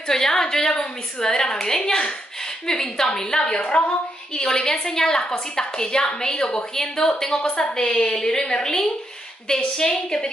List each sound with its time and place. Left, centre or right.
0.1 s a woman's voice: centre